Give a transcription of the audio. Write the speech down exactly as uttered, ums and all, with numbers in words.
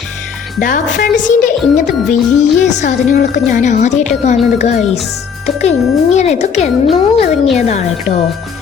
Dark ഫാൻറ്റസീന്റെ ഇങ്ങനത്തെ വലിയ സാധനങ്ങളൊക്കെ ഞാൻ ആദ്യമായിട്ട് കാണുന്നത് ഗൈസ്. ഇതൊക്കെ ഇങ്ങനെ, ഇതൊക്കെ എന്നോ ഇറങ്ങിയതാണ് കേട്ടോ.